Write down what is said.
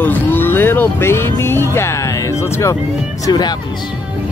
Those little baby guys. Let's go see what happens.